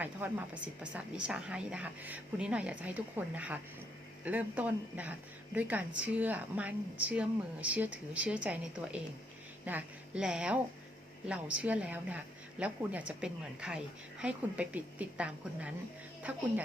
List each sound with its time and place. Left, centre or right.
0.0 s a woman's voice: centre